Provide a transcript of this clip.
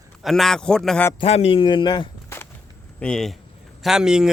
อนาคตนะครับ ถ้ามีเงินนะ นี่ ถ้ามีเงิน